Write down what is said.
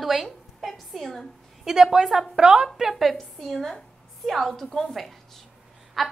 Em pepsina. E depois a própria pepsina se autoconverte. A